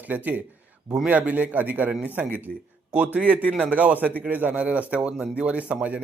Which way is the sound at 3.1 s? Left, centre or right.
Right.